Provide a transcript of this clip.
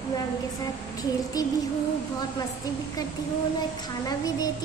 मैं उनके साथ खेलती भी हूँ, बहुत मस्ती भी करती हूँ, उन्हें खाना भी देती।